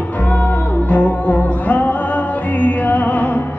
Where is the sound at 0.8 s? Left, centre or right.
Left.